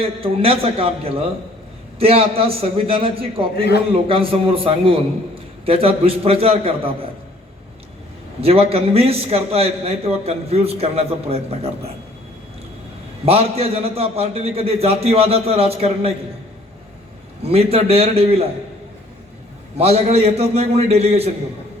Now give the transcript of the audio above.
तोडण्याचं काम केलं, ते आता संविधानाची कॉपी घेऊन लोकांसमोर सांगून त्याचा दुष्प्रचार करतात आहे. जेव्हा कन्व्हिन्स करता येत नाही, तेव्हा कन्फ्यूज करण्याचा प्रयत्न करतात. भारतीय जनता पार्टीने कधी जातीवादाचं राजकारण नाही केलं. मी तर डेअर डेव्हिल आहे. माझ्याकडे येतच नाही कोणी डेलिगेशन घेऊन.